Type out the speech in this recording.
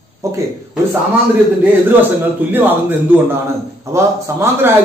Okay, ഒരു സാമാന്തരികത്തിന്റെ എതിർവശങ്ങൾ തുല്യമാകുന്നത് എന്തുകൊണ്ടാണ്? അവ സമാന്തരമായ.